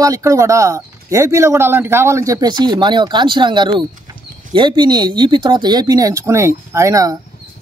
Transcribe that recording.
ఇక్కడ కూడా ఏపీలో కూడా అలాంటి కావాలని చెప్పేసి మన కాన్షీరామ్ గారు ఏపీని ఈపీ తర్వాత ఏపీని ఎంచుకుని ఆయన.